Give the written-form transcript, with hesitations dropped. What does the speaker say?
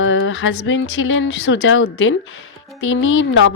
Husband ছিলেন সুজাউদ্দিন। তিনি